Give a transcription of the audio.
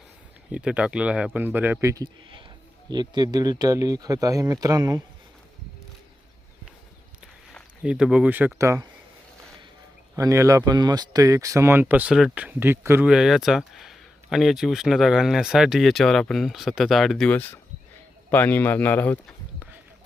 इथे टाकलेलं आहे आपण बऱ्यापैकी 1 ते 1.5 टाली खत आहे मित्रांनो, इथं बघू शकता. आणि याला आपण मस्त एक समान पसरट ढीक करूया याचा. आणि याची उष्णता घालण्यासाठी याच्यावर आपण सतत 8 दिवस पाणी मारणार आहोत.